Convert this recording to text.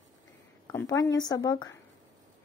Компания собак.